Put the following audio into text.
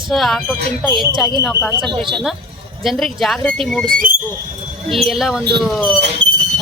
ಹಾಕೋಕ್ಕಿಂತ ಹೆಚ್ಚಾಗಿ ನಾವು ಕಾನ್ಸಂಟ್ರೇಷನ್ ಜನರಿಗೆ ಜಾಗೃತಿ ಮೂಡಿಸ್ಬೇಕು. ಈ ಎಲ್ಲ ಒಂದು.